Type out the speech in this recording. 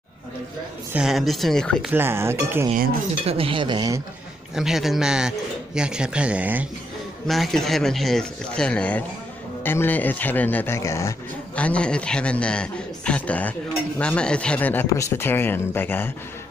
So I'm just doing a quick vlog again. This is what we're having. I'm having my Yorkshire pudding. Mark is having his salad. Emily is having the burger. Anya is having the pasta. Mama is having a Presbyterian burger.